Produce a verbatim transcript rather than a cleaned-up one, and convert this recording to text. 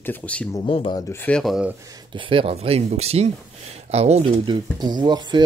Peut-être aussi le moment bah, de faire, euh, de faire un vrai unboxing avant de, de pouvoir faire.